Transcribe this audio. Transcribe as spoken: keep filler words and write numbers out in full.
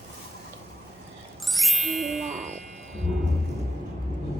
Like.